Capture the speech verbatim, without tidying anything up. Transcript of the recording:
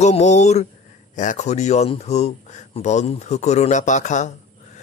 মোর, এখনই অন্ধ, বন্ধ করো না পাখা।